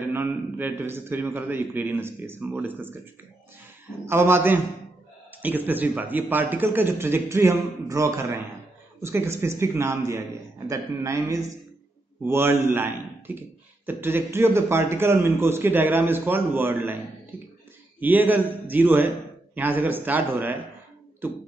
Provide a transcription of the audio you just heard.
Non relativistic theory में कहा था यूक्लिडियन स्पेस, हम वो डिस्कस कर चुके हैं। अब हम आते हैं एक स्पेसिफिक बात, ये पार्टिकल का जो ट्रेजेक्ट्री हम ड्रॉ कर रहे हैं उसका एक स्पेसिफिक नाम दिया गया है, that name is world line, ठीक है। The trajectory of the particle on Minkowski diagram is called world line, ठीक है। ये अगर जीरो है, यहाँ से अगर स्टार्ट हो रहा है तो।